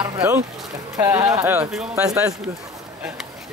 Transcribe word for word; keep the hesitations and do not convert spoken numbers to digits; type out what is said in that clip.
Dong. Ayo, tes tes.